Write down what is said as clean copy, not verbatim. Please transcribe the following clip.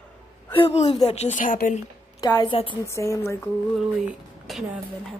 I can't believe that just happened. Guys, that's insane. Like, literally cannot have been happening.